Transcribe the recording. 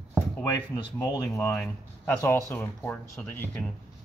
Away from this molding line. That's also important so that you can